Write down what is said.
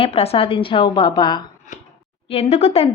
ప్రసాదించావు బాబా. ఎందుకు తండ్రి?